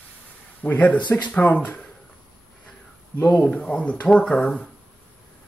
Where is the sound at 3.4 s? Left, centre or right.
Centre.